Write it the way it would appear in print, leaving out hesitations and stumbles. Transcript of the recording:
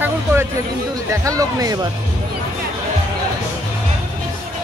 ঠাকুর করেছে কিন্তু দেখার লোক নেই এবার।